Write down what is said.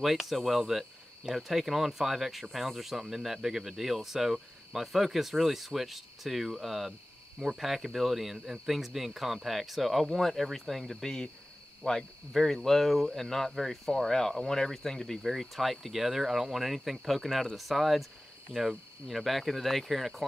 Weight so well that, you know, taking on 5 extra pounds or something isn't that big of a deal. So my focus really switched to more packability and things being compact. So I want everything to be like very low and not very far out. I want everything to be very tight together. I don't want anything poking out of the sides. You know, back in the day carrying a